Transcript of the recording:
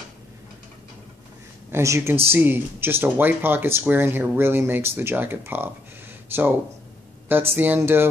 As you can see, just a white pocket square in here really makes the jacket pop. So that's the end of